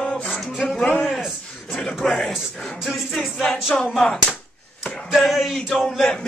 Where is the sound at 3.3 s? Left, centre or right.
Centre.